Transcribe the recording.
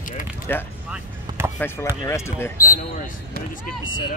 Yeah. Thanks for letting me rest it there. No worries. Let me just get this set up.